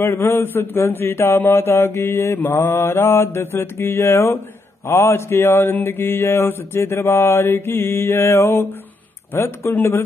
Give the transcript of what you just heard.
भरत शत्रुघ्न सीता माता की जय, महाराज दशरथ की जय हो, आज के आनंद की जय हो, सच्चे दरबार की जय हो। भरत कुंड।